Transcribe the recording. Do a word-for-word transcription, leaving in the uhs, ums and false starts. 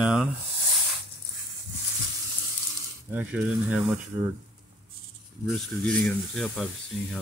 Down. Actually, I didn't have much of a risk of getting it in the tailpipe, seeing how